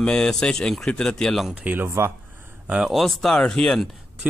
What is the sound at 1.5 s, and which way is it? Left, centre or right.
Speech, right.